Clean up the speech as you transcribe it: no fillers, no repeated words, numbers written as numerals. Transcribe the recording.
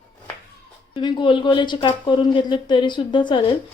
तुम्ही गोल गोल याचे काप करून घेतले तरीसुद्धा चालेल.